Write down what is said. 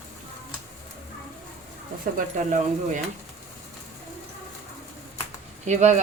असं बटर लावून घेऊया. हे बघा.